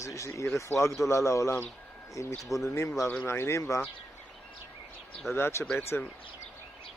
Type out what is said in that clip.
היא רפואה גדולה לעולם. אם מתבוננים בה ומעיינים בה, לדעת שבעצם.